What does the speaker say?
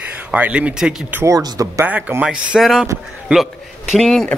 All right, let me take you towards the back of my setup. Look, clean and